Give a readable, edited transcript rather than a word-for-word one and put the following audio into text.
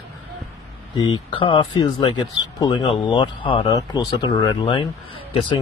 The car feels like it's pulling a lot harder closer to the red line. Guessing